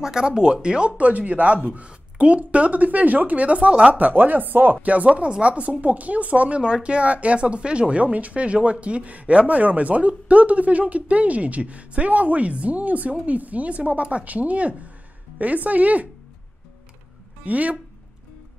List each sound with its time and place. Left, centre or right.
0.0 s speech: centre; by 4.7 s right
4.8 s speech: right
6.6 s speech: right
17.5 s speech: right